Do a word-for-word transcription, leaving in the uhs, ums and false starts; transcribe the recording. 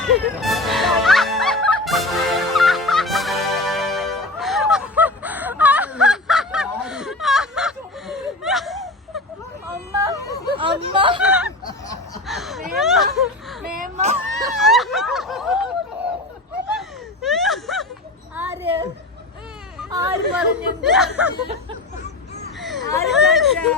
അമ്മ, അമ്മ, മേമ, മേമ. ആര് ആര് പറഞ്ഞു? ആര്?